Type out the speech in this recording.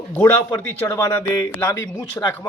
ઘોડા પરથી ચડવાના દે, લાંબી મૂછ રાખવા.